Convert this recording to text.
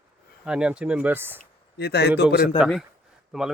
आणि आमचे मेंबर्स येत आहेत तुम्ही बघू शकता. तोपर्यंत आम्ही तुम्हाला.